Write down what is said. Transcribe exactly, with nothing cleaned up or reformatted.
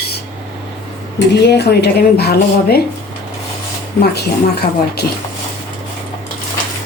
দিয়ে এখন এটাকে আমি ভালোভাবে মাখিয়ে মাখাবো আর কি।